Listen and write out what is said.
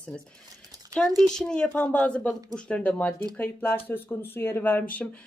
Kendi işini yapan bazı balık burçlarında maddi kayıplar söz konusu, uyarı vermişim.